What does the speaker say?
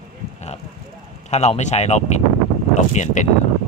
นะครับ ถ้าเราไม่ใช้เราปิด เราเปลี่ยนเป็น